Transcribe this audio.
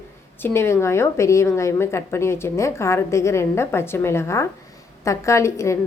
சின்ன வெங்காயம் பெரிய வெங்காயமே கட் பண்ணி வச்சுருந்தேன். காரத்துக்கு 2 பச்சை மிளகாய், தக்காளி 2.